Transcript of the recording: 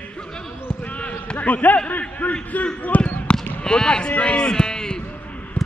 Good, yeah. 3, 3, 2, 1. Good, Yes, great save.